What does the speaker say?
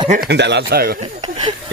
Ndak lata.